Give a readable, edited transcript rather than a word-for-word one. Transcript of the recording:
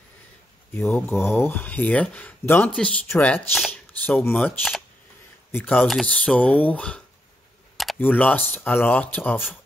You go here. Don't stretch so much because it's so, you lost a lot of